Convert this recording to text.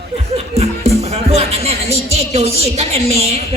พวกอันนั้นอันนี้เจ๊โจยี่ตั้งแต่แม่